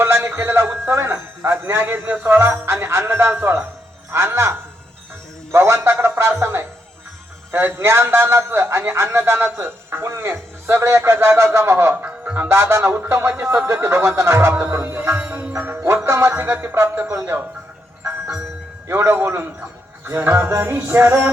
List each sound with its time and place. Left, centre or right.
0.0 s music: right
3.4 s a man's voice: right
4.1 s music: right
7.5 s a man's voice: right
15.1 s music: right
16.0 s a man's voice: right
18.9 s a man's voice: right